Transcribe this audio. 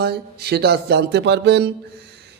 সেটা জানতে পারবেন।